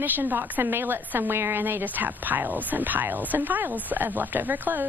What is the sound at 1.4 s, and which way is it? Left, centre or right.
Speech, right.